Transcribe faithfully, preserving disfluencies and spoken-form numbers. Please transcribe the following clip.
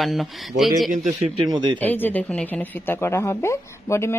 Body কিন্তু ফিফটির মধ্যেই থাকবে। এই যে দেখুন এখানে ফিতা করা হবে, বডি।